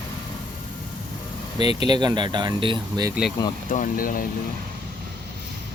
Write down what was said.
ബേക്കിലേക്ക് ഉണ്ട് കേട്ടോ വണ്ടി. ബേക്കിലേക്ക് മൊത്തം വണ്ടികളായിരുന്നു.